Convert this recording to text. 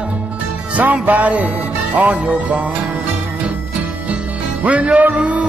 Somebody on your barn. When your